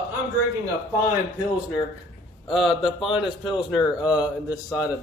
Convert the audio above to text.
I'm drinking a fine Pilsner, the finest Pilsner in this side of